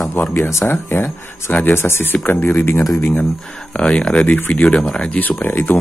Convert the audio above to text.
Sangat luar biasa ya. Sengaja saya sisipkan di readingan-readingan yang ada di video Damar Aji supaya itu.